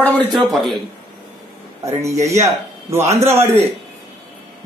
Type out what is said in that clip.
పడమరిచ్చినా పర్లేదు. అరే నీ అయ్యా, నువ్వు ఆంధ్ర వాడివే.